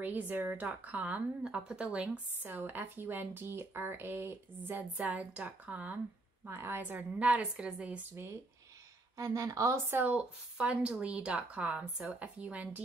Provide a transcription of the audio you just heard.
Fundrazer.com. I'll put the links. So fundrazz.com. My eyes are not as good as they used to be. And then also fundly.com. So FUNDLY.